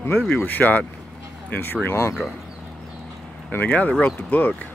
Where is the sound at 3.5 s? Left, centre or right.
Left.